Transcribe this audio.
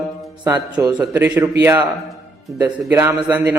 736 રૂપિયા. 10 ગ્રામ ચાંદીનો.